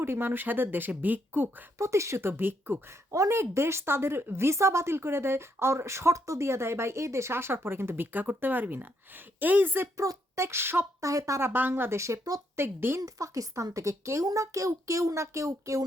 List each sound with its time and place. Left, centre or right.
0.0 s speech: right
1.8 s speech: right
3.1 s speech: right
10.0 s speech: right
11.0 s speech: right
13.0 s speech: right